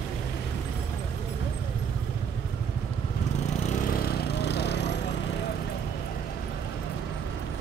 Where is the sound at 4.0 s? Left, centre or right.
Left.